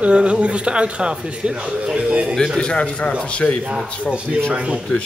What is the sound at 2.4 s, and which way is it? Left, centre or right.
Speech, left.